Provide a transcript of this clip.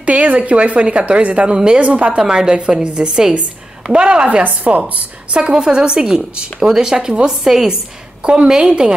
Certeza que o iPhone 14 tá no mesmo patamar do iPhone 16? Bora lá ver as fotos? Só que eu vou fazer o seguinte, eu vou deixar que vocês comentem.